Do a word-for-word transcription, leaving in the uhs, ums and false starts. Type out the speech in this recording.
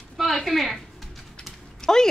Molly, come here. Molly.